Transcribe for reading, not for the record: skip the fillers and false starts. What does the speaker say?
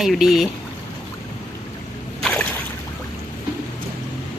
อยู่ดี